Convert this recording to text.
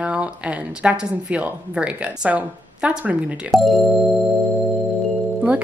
Now, and that doesn't feel very good. So that's what I'm gonna do. Look